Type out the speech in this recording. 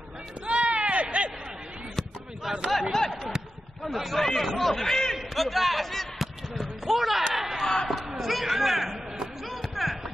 Bora!